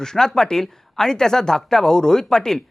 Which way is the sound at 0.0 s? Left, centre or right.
Centre.